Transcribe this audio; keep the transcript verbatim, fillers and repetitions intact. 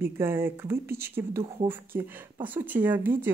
Перебегая к выпечке в духовке. По сути, я видео.